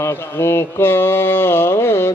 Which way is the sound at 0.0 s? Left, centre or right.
Left.